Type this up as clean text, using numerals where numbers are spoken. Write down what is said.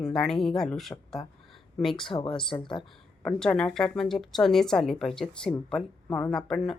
शेंगदाणेही घालू शकता, मिक्स हवं असेल तर. पण चणा चाट म्हणजे चणेच आले पाहिजेत सिम्पल, म्हणून आपण.